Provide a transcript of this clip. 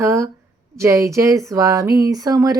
Jai Jai Swami Samarth.